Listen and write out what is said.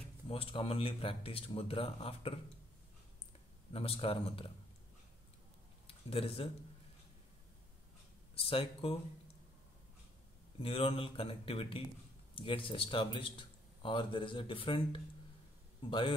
Most commonly practiced mudra after Namaskara Mudra. There is a psychoneuronal connectivity gets established, or there is a different bio.